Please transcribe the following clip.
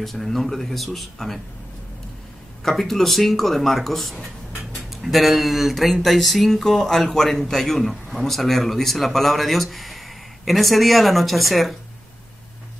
En el nombre de Jesús. Amén. Capítulo 5 de Marcos, del 35 al 41. Vamos a leerlo. Dice la palabra de Dios. En ese día al anochecer,